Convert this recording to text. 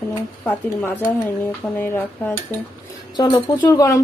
পাতিল মাজা হয়নি, ওখানে রাখা আছে। চলো, প্রচুর গরম।